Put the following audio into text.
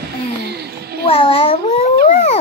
Wow, wow, wow, wow.